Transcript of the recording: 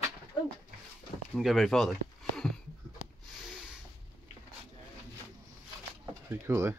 Oh. Didn't go very far though. Pretty cool though.